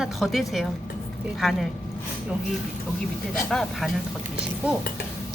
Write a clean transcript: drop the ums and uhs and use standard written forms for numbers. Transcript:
하나 더 대세요. 네. 반을 여기 밑에다가 반을 더 대시고.